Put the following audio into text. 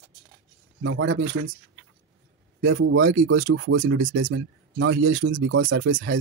Now what happens, students? Therefore work equals to force into displacement. Now here, students, because surface has